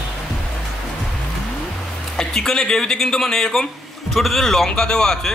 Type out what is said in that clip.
আর চিকেনের গ্রেভিতে কিন্তু মানে এরকম ছোটো ছোটো লঙ্কা দেওয়া আছে।